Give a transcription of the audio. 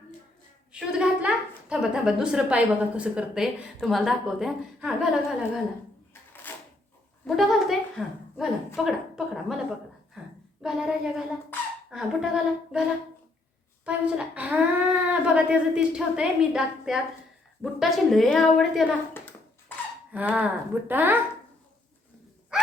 Shoes घातला. थांबा थांबा, दुसरं पाय बघा कसं करतंय, तुम्हाला दाखवते. हां, घाला घाला घाला. बुटा घालते. हां, घाला, पकडा पकडा, मला पकडा. हां, घाला राजा, घाला. हां, बुटा घाला घाला, पाय उचला. हां, बघा, त्याचं तीच ठेवतंय, मी टाकत्यात. बुट्टाची लय आवड त्याला. हां, बुट्टा.